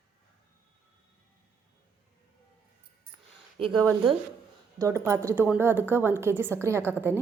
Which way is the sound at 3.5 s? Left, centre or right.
Centre.